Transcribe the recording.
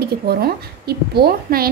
போகிறோம். இப்போது நான்.